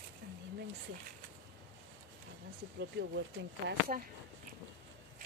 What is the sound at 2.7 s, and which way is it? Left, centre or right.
Speech, right.